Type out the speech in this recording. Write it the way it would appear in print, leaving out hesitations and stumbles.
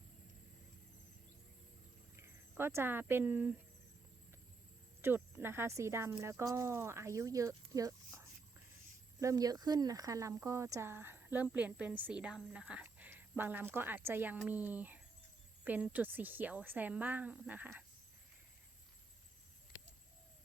ก็จะเป็น จุดนะคะสีดำแล้วก็อายุเยอะเยอะ เริ่มเยอะขึ้นนะคะลำก็จะเริ่มเปลี่ยนเป็นสีดำนะคะ บางลำก็อาจจะยังมี เป็นจุดสีเขียวแซมบ้างนะคะ